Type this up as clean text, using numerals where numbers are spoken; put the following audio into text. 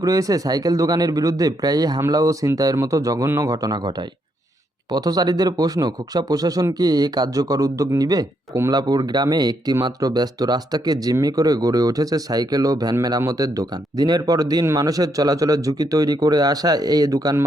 রয়েছে সাইকেল দোকানের বিরুদ্ধে প্রায়ই হামলা ও ছিনতাইয়ের মতো জঘন্য ঘটনা ঘটায়। পথচারীদের প্রশ্ন, খোকসা প্রশাসন কি এই কার্যকর উদ্যোগ নিবে? কমলাপুর গ্রামে একটি মাত্র ব্যস্ত রাস্তাকে জিম্মি করে গড়ে উঠেছে সাইকেল ও ভ্যান মেরামতের দোকান। দিনের পর দিন মানুষের চলাচলের ঝুঁকি তৈরি করে আসা এই দোকান।